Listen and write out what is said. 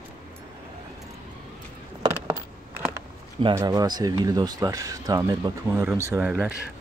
Merhaba sevgili dostlar, tamir bakım onarım severler.